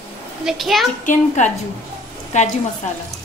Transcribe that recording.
ଦେଖିଆ। ଚିକେନ କାଜୁ, କାଜୁ ମସଲା।